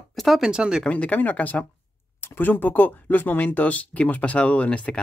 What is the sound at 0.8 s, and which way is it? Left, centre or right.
Speech, left.